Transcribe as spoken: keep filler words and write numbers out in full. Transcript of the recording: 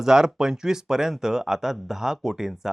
हजार पंचवीस पर्यंत आता दहा कोटींचा.